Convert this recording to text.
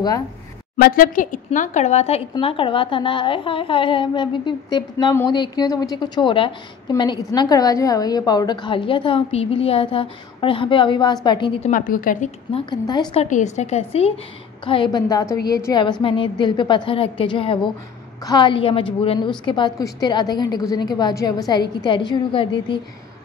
होगा। मतलब कि इतना कड़वा था, इतना कड़वा था ना, हाय हाय हाय हाय। मैं अभी भी इतना मुंह देख रही हूँ तो मुझे कुछ हो रहा है कि मैंने इतना कड़वा जो है वो ये पाउडर खा लिया था, पी भी लिया था। और यहाँ पे अभी पास बैठी थी तो मैं आपको कहती कितना गंदा इसका टेस्ट है, कैसे खाए बंदा। तो ये जो है बस मैंने दिल पे पत्थर रख के जो है वो खा लिया मजबूरन। उसके बाद कुछ देर आधे घंटे गुजरने के बाद जो है वो सहरी की तैयारी शुरू कर दी थी।